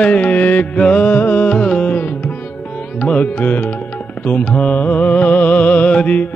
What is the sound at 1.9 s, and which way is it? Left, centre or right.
Music, left.